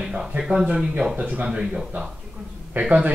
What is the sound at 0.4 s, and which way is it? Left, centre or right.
Speech, centre.